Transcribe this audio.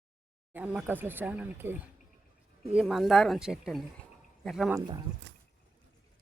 అమ్మ కథల ఛానల్కి. ఇది మందారం చెట్టు అండి, ఎర్ర మందారం.